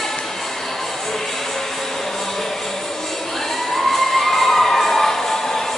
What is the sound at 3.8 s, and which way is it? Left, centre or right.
Crowd, centre.